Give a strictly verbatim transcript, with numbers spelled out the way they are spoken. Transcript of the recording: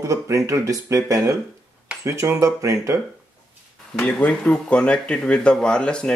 To the printer display panel, switch on the printer. We are going to connect it with the wireless network.